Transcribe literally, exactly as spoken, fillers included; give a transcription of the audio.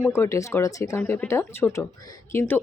করে টেস্ট করাচ্ছি, কারণ পেঁপেটা ছোট, কিন্তু।